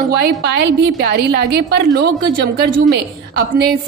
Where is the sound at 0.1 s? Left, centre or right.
Right.